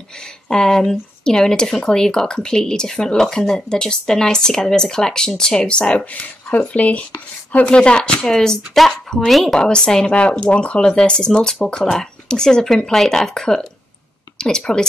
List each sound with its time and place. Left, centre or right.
0.2 s speech: centre
5.7 s speech: left
6.5 s speech: left
7.6 s speech: left
8.3 s speech: centre
9.6 s speech: centre